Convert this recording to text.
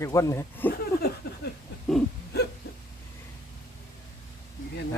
จักคนนี่ เพี้ยน